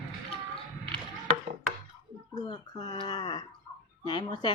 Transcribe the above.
ลวกค่ะ ไหนหมูแซ